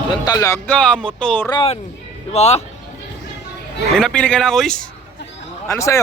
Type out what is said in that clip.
Yan talaga, motoran. Di ba? May napili ka na, Kuis? Ano sa'yo?